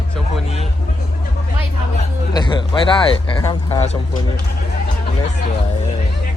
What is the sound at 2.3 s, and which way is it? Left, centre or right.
Speech, centre.